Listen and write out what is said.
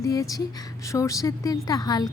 দিয়েছি। সর্ষের তেলটা হালকা।